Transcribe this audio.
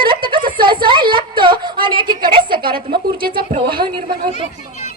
रक्त कसं सळसळायला लागतं आणि एकीकडे सकारात्मक ऊर्जेचा प्रवाह निर्माण होतो.